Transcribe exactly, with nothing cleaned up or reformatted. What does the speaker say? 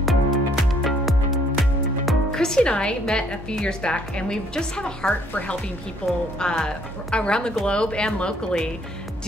Christy and I met a few years back, and we just have a heart for helping people uh, around the globe and locally.